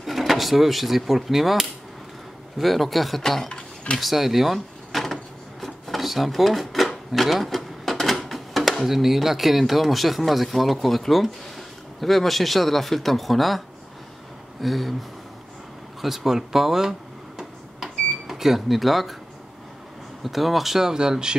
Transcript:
לסובב שזה ייפול פנימה, ולוקח את המכסה העליון, שם פה, רגע, וזה נעילה, כן, אם אתה מושך מה זה כבר לא קורה כלום. ומה שנשאר זה להפעיל את המכונה. לוחץ פה על power, כן, נדלק. ואתם רואים עכשיו זה על